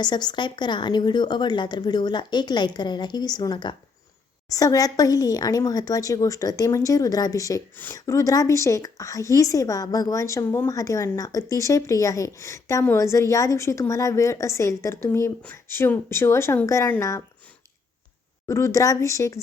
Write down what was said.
Subscribe करा आणि video आवडला तर व्हिडिओला एक लाईक करायलाही विसरू नका. सगळ्यात पहिली आणि महत्त्वाची गोष्ट ते म्हणजे रुद्राभिषेक. रुद्राभिषेक ही सेवा भगवान शंभू महादेवांना अतिशय प्रिय आहे. त्यामुळं जर या दिवशी तुम्हाला वेळ असेल तर तुम्ही शिवशंकरांना रुद्राभिषेक.